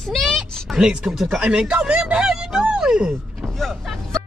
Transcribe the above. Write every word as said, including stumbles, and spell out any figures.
Snitch! Please come to the car. Hey, man, go, man. What the hell you doing? Yeah.